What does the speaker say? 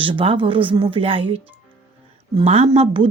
Жваво розмовляють. Мама буде.